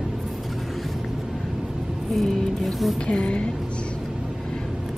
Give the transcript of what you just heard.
And there's more cats.